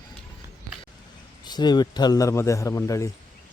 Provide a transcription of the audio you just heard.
श्री विठ्ठल नर्मदे हर मंडळी.